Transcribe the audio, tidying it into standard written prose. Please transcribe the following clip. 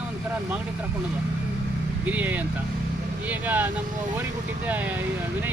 ಒಂದು ಕರ ಮಾಗಡಿ ಹತ್ರ ಕೊಂಡದ್ದು ಗಿರಿ ಅಂತ. ಈಗ ನಮ್ಮ ಊರಿಗೆ ಹುಟ್ಟಿದ್ದೆ ವಿನಯ್.